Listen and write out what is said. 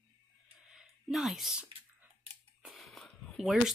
Nice. Where's